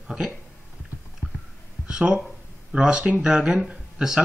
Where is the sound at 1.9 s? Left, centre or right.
Centre.